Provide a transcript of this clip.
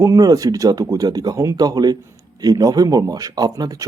কন্যা রাশির জাতক ও জাতিকা হন, তাহলে এই নভেম্বর মাস আপনাদের।